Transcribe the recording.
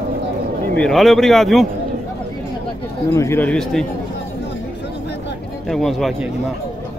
Primeiro. Valeu, obrigado, viu? Eu não giro de vez tem algumas vaquinhas aqui na.